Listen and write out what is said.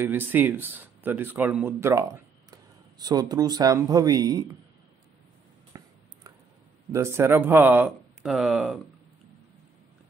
Receives, that is called mudra. So through Sambhavi, the Sarabha